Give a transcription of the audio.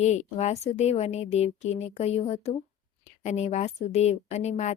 વાસુદેવ અને દેવકીને કહ્યું હતું અને વાસુદેવ અને માતા.